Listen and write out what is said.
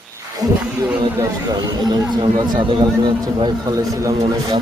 বিমানে আসলাম। এটা হচ্ছে আমরা ছাদে কালকে যাচ্ছে বাইক ফেলেছিলাম অনেক রাত।